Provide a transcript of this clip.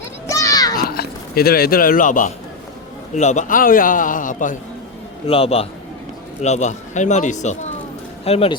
아, 얘들아, 얘들아, 일로 와봐. 일로 와봐. 아우야, 아빠. 일로 와봐. 일로 와봐. 할 말이 있어. 할 말이.